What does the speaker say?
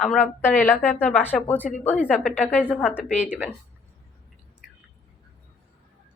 আমরা আপনার এলাকায় আপনার বাসায় পৌঁছে দিব, হিসাবের টাকা হিসাব হাতে পেয়ে দিবেন।